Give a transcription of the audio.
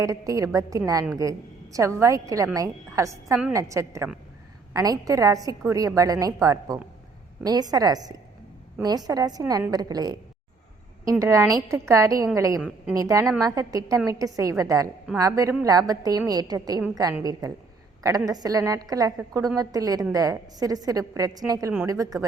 2024 செவ்வாய்க்கிழமை, ஹஸ்தம் நட்சத்திரம். அனைத்து ராசிக்குரிய பலனை பார்ப்போம். மேசராசி. மேசராசி நண்பர்களே, இன்று அனைத்து காரியங்களையும் நிதானமாக திட்டமிட்டு செய்வதால் மாபெரும் லாபத்தையும் ஏற்றத்தையும் காண்பீர்கள். கடந்த சில நாட்களாக குடும்பத்தில் இருந்த சிறு சிறு பிரச்சனைகள் முடிவுக்கு.